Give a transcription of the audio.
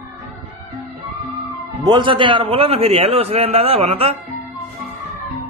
बोल्छ त्यहाँ गएर बोल न फेरि। हेलो श्रेयन दादा भन त।